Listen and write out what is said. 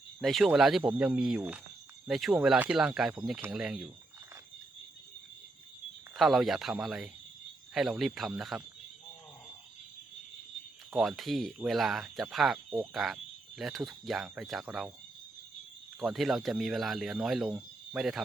ในช่วงเวลาที่ผมยังมีอยู่ ในช่วงเวลาที่ร่างกายผมยังแข็งแรงอยู่ ถ้าเราอยากทำอะไร ให้เรารีบทำนะครับ ก่อนที่เวลาจะพรากโอกาสและทุกๆอย่างไปจากเรา ก่อนที่เราจะมีเวลาเหลือน้อยลงไม่ได้ทำ